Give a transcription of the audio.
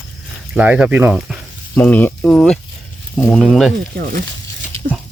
หลายครับพี่น้อง หม่องนี้ อุ้ย หมู่หนึ่งเลย นี่เจ้านะ